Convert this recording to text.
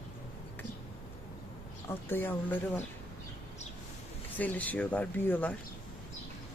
Bakın. Altta yavruları var. Güzelleşiyorlar, büyüyorlar.